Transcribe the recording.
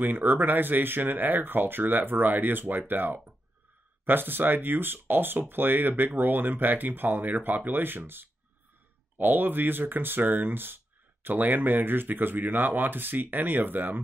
Between urbanization and agriculture, that variety is wiped out. Pesticide use also played a big role in impacting pollinator populations. All of these are concerns to land managers because we do not want to see any of them.